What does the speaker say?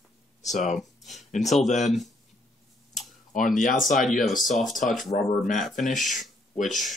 So until then, on the outside you have a soft touch rubber matte finish, which